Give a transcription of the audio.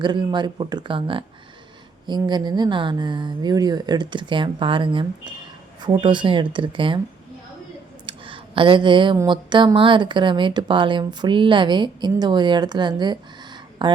Grill மாதிரி போட்டிருக்காங்க. இங்கே நின்று நான் வீடியோ எடுத்திருக்கேன் பாருங்கள். ஃபோட்டோஸும் எடுத்திருக்கேன். அதாவது மொத்தமாக இருக்கிற மேட்டுப்பாளையம் ஃபுல்லாகவே இந்த ஒரு இடத்துல வந்து.